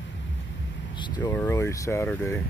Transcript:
Still early Saturday.